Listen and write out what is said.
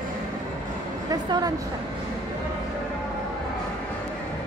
Restaurant siya.